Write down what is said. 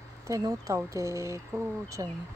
Tej hnub tau ces kuj tseem.